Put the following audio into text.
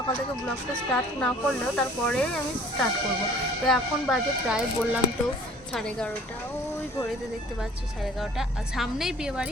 সকাল থেকে ব্লগটা স্টার্ট না করলেও তারপরে আমি স্টার্ট করব। তো এখন বাজে প্রায় বললাম তো 11:30, ওই ঘড়িতে দেখতে পাচ্ছ 11:30। আর সামনেই বিয়েবাড়ি।